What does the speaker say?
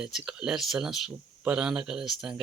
Colours எல்லாம் சூப்பரான colours தாங்க.